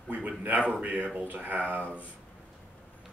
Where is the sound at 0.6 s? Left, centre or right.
Right.